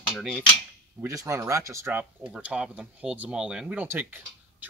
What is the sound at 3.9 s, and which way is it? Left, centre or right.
Speech, right.